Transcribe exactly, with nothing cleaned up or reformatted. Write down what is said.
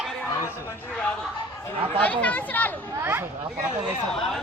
పది సంవత్సరాలు. ఆ పాప వయసు.